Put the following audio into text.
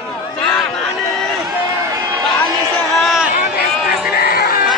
Sehat Pak Anies. Pak Anies sehat.